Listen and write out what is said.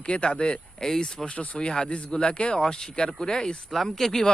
তাদের এই স্পষ্ট সহিহ হাদিসগুলাকে অস্বীকার করে ইসলামকে কিভাবে।